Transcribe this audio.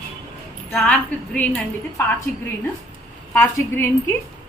Dark green అండి ఇది, పాచి గ్రీన్. పాచి గ్రీన్కి.